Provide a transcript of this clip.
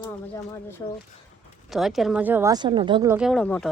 મજામાં જ છો? તો અત્યારમાં જો વાસણનો ઢગલો કેવડો મોટો.